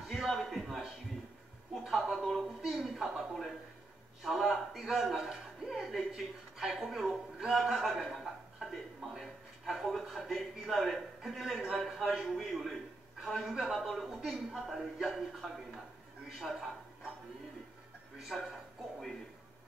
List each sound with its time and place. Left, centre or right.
0.1 s a sound: centre
1.9 s a man's voice: centre
2.4 s a woman's voice: centre
8.0 s a sound: centre
9.2 s a man's voice: centre
18.3 s speech: centre